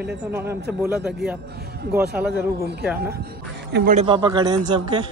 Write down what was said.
मिले तो उन्होंने हमसे बोला था कि आप गौशाला ज़रूर घूम के आना। ये बड़े पापा खड़े हैं इन सबके।